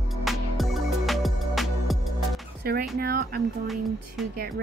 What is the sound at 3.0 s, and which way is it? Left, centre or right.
Speech, right.